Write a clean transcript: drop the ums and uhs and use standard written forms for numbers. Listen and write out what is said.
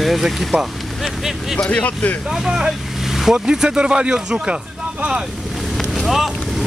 Jest ekipa. Warioty! Dawaj! Chłodnicę dorwali od żuka. Dawaj! No!